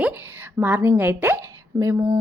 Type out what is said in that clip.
Morning అయితే మేము.